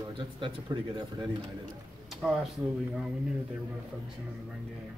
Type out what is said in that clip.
Yards. That's a pretty good effort any night, isn't it? Oh, absolutely. We knew that they were going to focus in on the run game.